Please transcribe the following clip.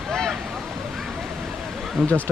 আমি চেষ্টা।